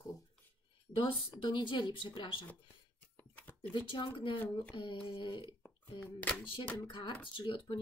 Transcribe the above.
Do niedzieli, przepraszam. Wyciągnę 7 kart, czyli od